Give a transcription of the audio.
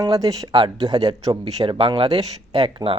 বাংলাদেশ আর 2024-এর বাংলাদেশ এক না।